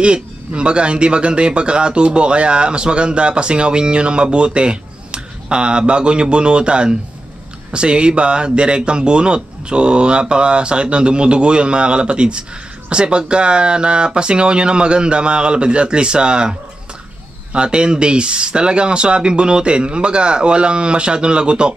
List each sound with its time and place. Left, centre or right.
0.0 s speech: right